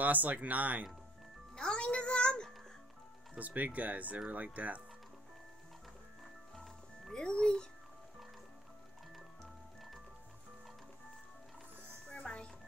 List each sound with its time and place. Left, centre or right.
0.0 s speech: right
1.5 s music: centre
3.3 s speech: right
6.5 s music: centre
9.1 s music: centre
12.1 s music: left